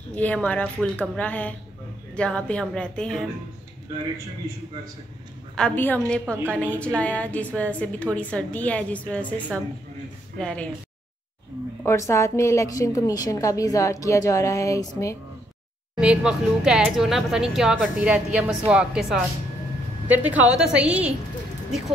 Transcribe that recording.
ये हमारा फुल कमरा है जहाँ पे हम रहते हैं। अभी हमने पंखा नहीं चलाया, जिस वजह से भी थोड़ी सर्दी है, जिस वजह से सब रह रहे हैं। और साथ में इलेक्शन कमीशन का भी इज़हार किया जा रहा है। इसमें एक मखलूक है जो ना पता नहीं क्या करती रहती है मसवाक के साथ। इधर दिखाओ तो सही, दिखो।